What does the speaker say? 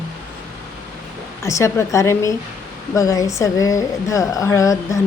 अशा प्रकारे मी बघा हे सगळे हळद, धने.